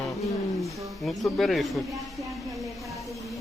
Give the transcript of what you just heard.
Ну то бери що.